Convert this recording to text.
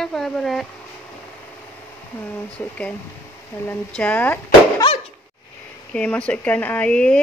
Berat. Masukkan dalam jug. Okey, masukkan air.